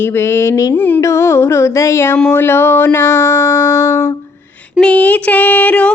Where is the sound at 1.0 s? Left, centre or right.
Left.